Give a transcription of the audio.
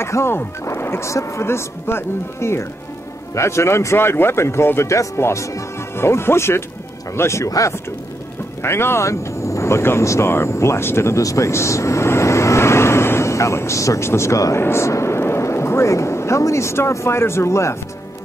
Home, except for this button here. That's an untried weapon called the Death Blossom. Don't push it unless you have to. Hang on. The Gunstar blasted into space. Alex searched the skies. Grig, how many starfighters are left?